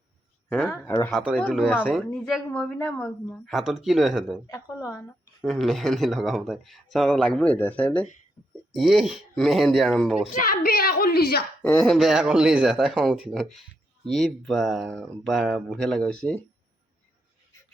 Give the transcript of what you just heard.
হা, আৰু হাতত এইটো লৈ আছে। নিজে ঘুমাবি না মই ঘুমাম? হাতত কি লৈ আছে তই? একো লোৱা নাই। মেহেন্দি লগাব তাই। চাওঁ, লাগিব এতিয়া, চাই দে। ইয়ে মেহেন্দি আৰম্ভ কৰিছে। বেয়া কৰিলি যা। বেয়া কৰিলি যা, তাই খং উঠিল। ই বা বা, বঢ়িয়া লগাইছে।